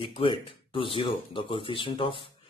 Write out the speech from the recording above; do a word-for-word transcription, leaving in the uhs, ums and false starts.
Equate to zero the coefficient of.